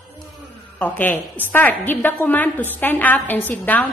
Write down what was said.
Okay, start. Give the command to stand up and sit down.